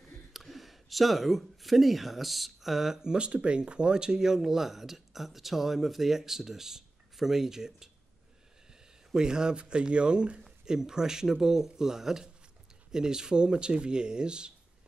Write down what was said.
So, Phinehas must have been quite a young lad at the time of the Exodus from Egypt. We have a young, impressionable lad in his formative years.